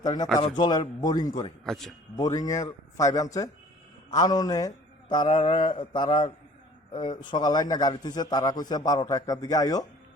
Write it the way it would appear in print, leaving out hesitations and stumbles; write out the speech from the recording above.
তাই না, তারা জলের বোরিং করে। আচ্ছা। বোরিং এর পাইপ আনছে, আননে তারা তারা সকালে না গাড়ি থুইছে, তারা কইছে 12টা 1টার দিকে আইও।